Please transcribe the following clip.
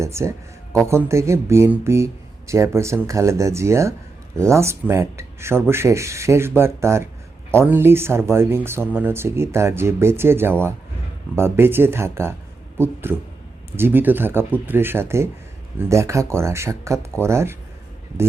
আছে। কখন থেকে? BNP chairperson Khaleda Zia last met, সর্বশেষ, শেষবার তার অনলি সার্ভাইভিং সন মানে হচ্ছে কি তার যে বেঁচে যাওয়া বা বেঁচে থাকা পুত্র, জীবিত থাকা পুত্রের সাথে দেখা করা, সাক্ষাৎ করার।